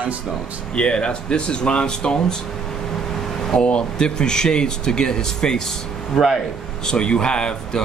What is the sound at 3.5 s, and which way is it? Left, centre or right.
Speech, left.